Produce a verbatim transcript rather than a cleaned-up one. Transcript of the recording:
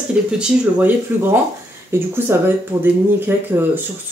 Il est petit, je le voyais plus grand. Et du coup, ça va être pour des mini cakes euh, sur,